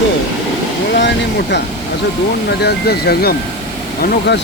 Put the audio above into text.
मुळा आणि मुठा असं दोन नद्यांचा संगम अनोखा.